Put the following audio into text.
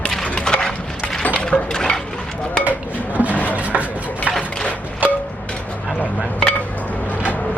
อร่อยมาก